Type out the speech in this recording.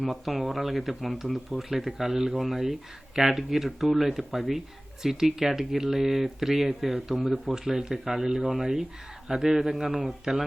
మొత్తం ఓవరాల్గా అయితే 19 పోస్టులు అయితే ఖాళీలుగా ఉన్నాయి. కేటగిరీ 2లో అయితే 10, సిటీ కేటగిరీలో 3 అయితే 9 పోస్టులు అయితే ఖాళీలుగా ఉన్నాయి. అదేవిధంగాను తెలంగాణ.